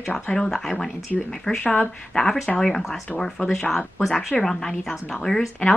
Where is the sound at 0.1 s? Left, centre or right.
Centre.